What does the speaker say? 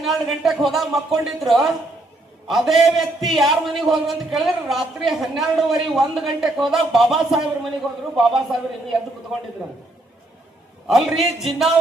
12 ಗಂಟೆಗೆ ಹೋದಾಗ ಮಕ್ಕೊಂಡಿದ್ರು. ಅದೇ ವ್ಯಕ್ತಿ ಯಾರ ಮನೆಗೆ ಹೋದ್ರು ಅಂತ ಕೇಳಿದ್ರೆ, ರಾತ್ರಿ 12:30 1 ಗಂಟೆಗೆ ಹೋದಾಗ ಬಾಬಾ ಸಾಹೇಬ್ರ ಮನೆಗೆ ಹೋದ್ರು. ಬಾಬಾ ಸಾಹೇಬ್ರು ಇನ್ನು ಎದ್ದು ಕುತ್ಕೊಂಡಿದ್ರು. ಅಲ್ರಿ, ಜಿನ್ನಾ.